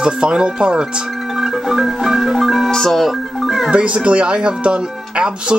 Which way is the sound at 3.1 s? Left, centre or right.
Centre.